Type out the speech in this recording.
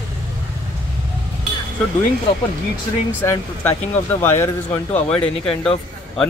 So doing proper heat shrinks and packing of the wire is going to avoid any kind of